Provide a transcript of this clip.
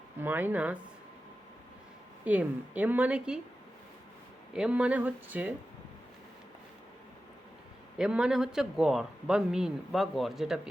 Minus M. M মানে কি? M মানে হচ্ছে গড় বা মিন বা গড় যেটা।